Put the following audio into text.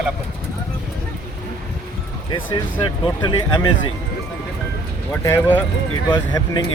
This is totally amazing. Whatever it was happening.